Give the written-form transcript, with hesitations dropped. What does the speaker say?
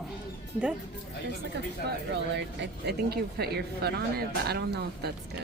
འདི། There's like a foot roller. I think you put your foot on it, but I don't know if that's good.